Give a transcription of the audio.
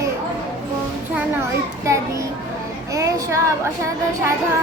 পৌঁছানো ইত্যাদি। এসব অসাধ্য সাধন।